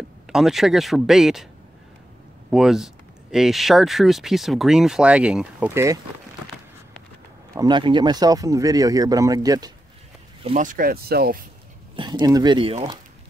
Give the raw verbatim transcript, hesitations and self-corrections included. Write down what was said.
On the triggers for bait was a chartreuse piece of green flagging, okay? I'm not gonna get myself in the video here, but I'm gonna get the muskrat itself in the video.